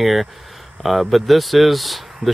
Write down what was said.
Here, but this is the